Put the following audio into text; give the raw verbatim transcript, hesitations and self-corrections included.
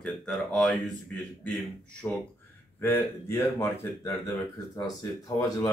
Marketler A yüz bir, BİM, Şok ve diğer marketlerde ve kırtasiye tavacılar.